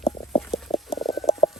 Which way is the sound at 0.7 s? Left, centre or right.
Centre.